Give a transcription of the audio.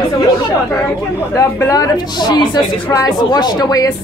The blood of Jesus Christ washed away his